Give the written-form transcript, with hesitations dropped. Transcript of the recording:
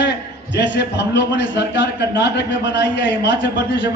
जैसे हम लोगों ने सरकार कर्नाटक में बनाई है, हिमाचल प्रदेश में।